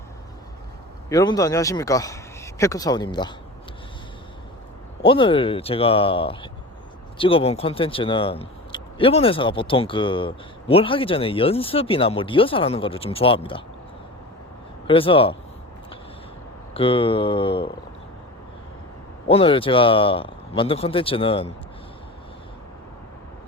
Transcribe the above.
여러분도 안녕하십니까? 폐급사원입니다. 오늘 제가 찍어본 컨텐츠는 일본 회사가 보통 뭘 하기 전에 연습이나 뭐 리허설 하는 거를 좀 좋아합니다. 그래서 오늘 제가 만든 컨텐츠는